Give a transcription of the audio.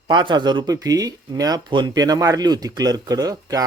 5,000 रुपये फी म्या फोनपेनं मारली होती क्लर्ककडं का.